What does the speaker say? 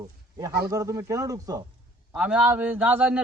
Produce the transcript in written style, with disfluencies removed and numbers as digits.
এই হাল ঘরে তুমি কেন ঢুকছো? আমি না জানি।